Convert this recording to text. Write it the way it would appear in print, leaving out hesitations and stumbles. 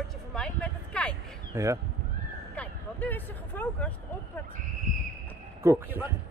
Voor mij met het kijk. Ja. Kijk, want nu is ze gefocust op het koekje. Wat